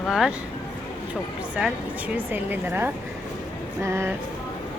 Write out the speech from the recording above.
Var. Çok güzel. 250 lira.